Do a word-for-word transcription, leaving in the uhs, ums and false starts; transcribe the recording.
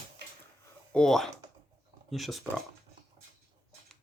О! Інша справа.